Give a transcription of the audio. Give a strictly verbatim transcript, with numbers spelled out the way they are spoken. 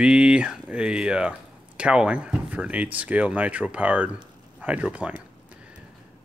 Be a uh, cowling for an eighth scale nitro powered hydroplane.